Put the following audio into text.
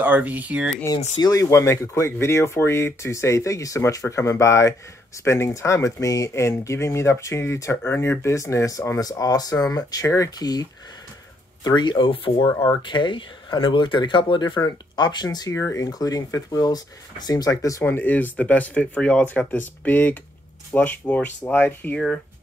RV here in Sealy. Want to make a quick video for you to say thank you so much for coming by, spending time with me, and giving me the opportunity to earn your business on this awesome Cherokee 304 RK. I know we looked at a couple of different options here, including fifth wheels. Seems like this one is the best fit for y'all. It's got this big flush floor slide here.